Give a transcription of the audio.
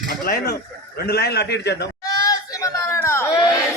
Line రెండు లైన్లు అటు ఇటు చేద్దాం. శ్రీమన్నారాయణ.